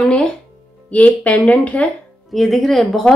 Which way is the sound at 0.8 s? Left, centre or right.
Left.